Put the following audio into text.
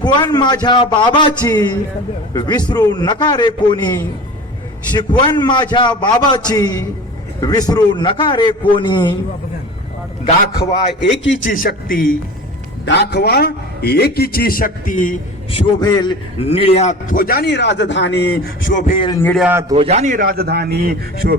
शिकवण माझ्या बाबाची विसरू नका रे कोणी, शिकवण माझ्या बाबाची विसरू नका रे कोणी. दाखवा एकीची शक्ती, दाखवा एकीची शक्ती, शोभेल निळ्या ध्वजानी राजधानी, शोभेल निळ्या ध्वजानी राजधानी.